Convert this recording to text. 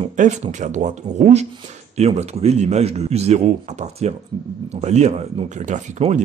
F, donc la droite rouge, et on va trouver l'image de U0 à partir, on va lire donc graphiquement.